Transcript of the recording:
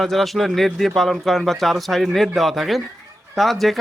যারা আসলে নেট দিয়ে পালন করেন বা চারো সাইডে নেট দেওয়া থাকে, তারা যে